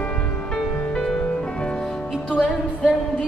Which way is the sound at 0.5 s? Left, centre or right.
Centre.